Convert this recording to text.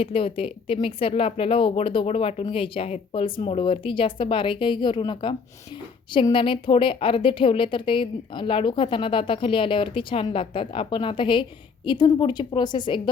घेतले होते ते मिक्सरला आपल्याला ओबडधोबड वाटून घ्यायचे आहेत पल्स मोडवरती. जास्त बारीकही करू नका. शेंगदाणे थोडे अर्धे ठेवले तर ते लाडू खाताना दाताखाली आल्यावरती छान लागतात. आपण आता हे इथून पुढची प्रोसेस एकदम.